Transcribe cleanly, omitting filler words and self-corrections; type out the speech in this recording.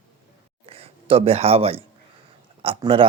তবে হ্যাঁ ভাই, আপনারা।